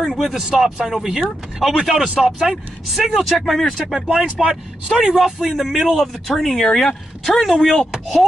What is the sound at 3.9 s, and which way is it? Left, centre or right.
Speech, centre.